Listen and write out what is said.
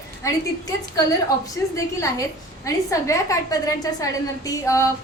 आणि तितकेच colour options देखील आहेत. आणि सगळ्या काठपदरांच्या साड्यांवरती.